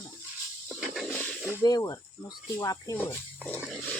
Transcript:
उभेवर नुसती वाफेवर.